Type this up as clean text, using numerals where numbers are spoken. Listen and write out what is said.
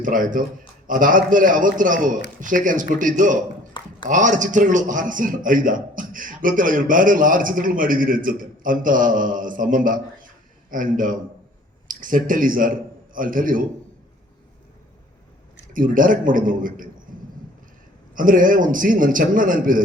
ಚಿತ್ರ ಆಯಿತು. ಅದಾದಮೇಲೆ ಅವತ್ತು ನಾವು ಶೇಕ್ ಹ್ಯಾಂಡ್ಸ್ ಕೊಟ್ಟಿದ್ದು ಆರು ಚಿತ್ರಗಳು, ಆರು ಸರ್, ಐದಾ ಗೊತ್ತಿಲ್ಲ, ಇವ್ರು ಬ್ಯಾನರ್ ಆರು ಚಿತ್ರಗಳು ಮಾಡಿದ್ದೀರಿ ಅನ್ಸುತ್ತೆ ಅಂತ ಸಂಬಂಧ. And ಸೆಟ್ಟಲ್ಲಿ sir, I tell you, ಇವ್ರು ಡೈರೆಕ್ಟ್ ಮಾಡೋದು ನೋಡ್ಬೇಕು ನೀವು. ಅಂದರೆ ಒಂದು ಸೀನ್ ನಂಗೆ ಚೆನ್ನಾಗಿ ನೆನಪಿದೆ.